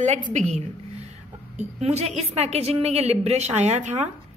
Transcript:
Let's begin. मुझे इस packaging में ये लिप ब्रश आया था।